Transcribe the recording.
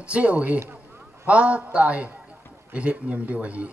Cheh u hi, phatah hi, ilhep ngim diu ahi.